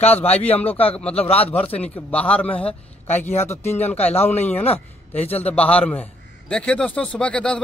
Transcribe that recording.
विकास भाई भी हम लोग का मतलब रात भर से बाहर में है, काहे कि यहाँ तो 3 जन का अलाउ नहीं है ना, तो यही चलते बाहर में है। देखिए दोस्तों, सुबह के 10।